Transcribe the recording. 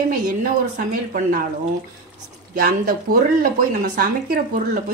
என்ன ஒரு சமையல் பண்ணாலும் அந்த பொருளில் போய் நம்ம சமைக்கிற பொருளில் போய்.